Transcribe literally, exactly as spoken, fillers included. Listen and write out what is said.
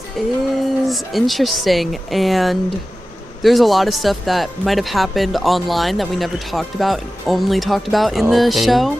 Is interesting, and there's a lot of stuff that might have happened online that we never talked about and only talked about in the Okay. show.